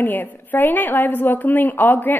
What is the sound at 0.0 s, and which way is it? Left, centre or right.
A woman's voice, left.